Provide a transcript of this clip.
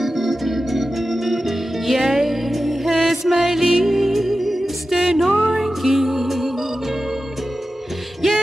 Jy is my liefste noontjie. Jy